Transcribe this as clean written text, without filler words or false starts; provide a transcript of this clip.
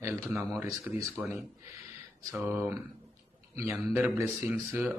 వెళ్తున్నాము రిస్క్ తీసుకొని. సో మీ అందరి బ్లెస్సింగ్స్.